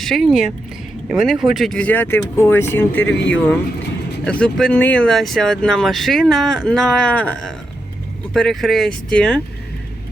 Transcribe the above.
Машині, і вони хочуть взяти в когось інтерв'ю. Зупинилася одна машина на перехресті.